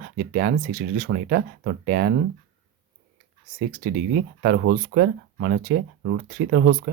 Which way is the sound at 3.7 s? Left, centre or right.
Right.